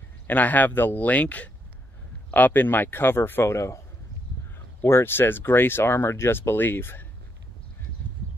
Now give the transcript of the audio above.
And I have the link up in my cover photo where it says Grace Armor Just Believe.